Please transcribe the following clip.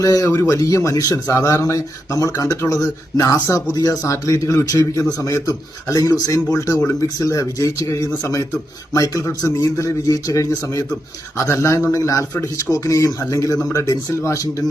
ഒരു വലിയ മനുഷ്യൻ, സാധാരണ നമ്മൾ കണ്ടിട്ടുള്ളത് നാസ പുതിയ സാറ്റലൈറ്റുകൾ വിക്ഷേപിക്കുന്ന സമയത്തും, അല്ലെങ്കിൽ ഉസൈൻ ബോൾട്ട് ഒളിമ്പിക്സിൽ വിജയിച്ചു കഴിയുന്ന സമയത്തും, മൈക്കൽ ഫെൽപ്സ് നീന്തലിൽ വിജയിച്ചു കഴിഞ്ഞ സമയത്തും, അതല്ല എന്നുണ്ടെങ്കിൽ ആൽഫ്രഡ് ഹിച്ച്കോക്കിനെയും അല്ലെങ്കിൽ നമ്മുടെ ഡെൻസിൽ വാഷിംഗ്ടൺ.